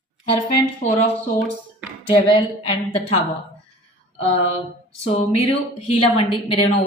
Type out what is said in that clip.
Hierophant, Four of Swords, Devil and the Tower. So మీరు heal అవ్వండి. మీరు ఏమైనా.